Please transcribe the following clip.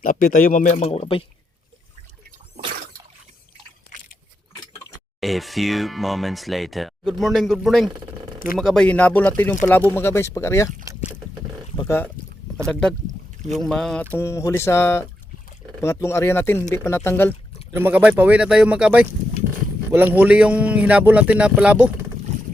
Update tayo mamaya, mga kabay. A few moments later. Good morning, good morning. Yung mga kabay, hinabol natin yung palabo, mga kabay, sa pag-area. Baka makadagdag yung mga itong huli sa pangatlong area natin, hindi pa natanggal. Pero mga kabay, pauwi na tayo, mga kabay. Walang huli yung hinabol natin na palabo.